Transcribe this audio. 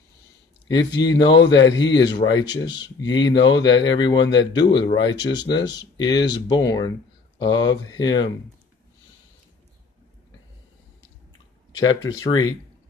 If ye know that he is righteous, ye know that every one that doeth righteousness is born of him. Chapter 3.